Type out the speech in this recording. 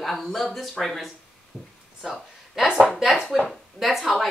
I love this fragrance. So that's how I